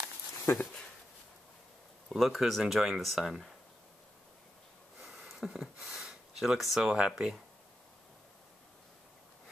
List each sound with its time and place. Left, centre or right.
0.5 s speech: left
2.0 s speech: centre
5.0 s a sound: centre
6.8 s speech: centre